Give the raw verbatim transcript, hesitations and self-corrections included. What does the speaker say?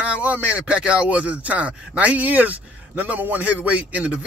Or Manny Pacquiao was at the time. Now, he is the number one heavyweight in the division.